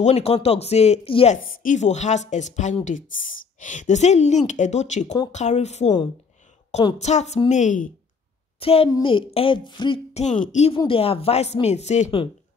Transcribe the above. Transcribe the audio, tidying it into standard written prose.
When e come talk say yes, evil has expiring dates. They say Linc Edochie come carry phone, contact May, tell May everything, even the advice May say,